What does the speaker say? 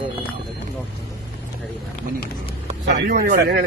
ನೋಡ್ಕೊಂಡು ರೆಡಿ ಮಾಡ್ತೀವಿ. ಅಭಿಮಾನಿಗಳು ಏನ್.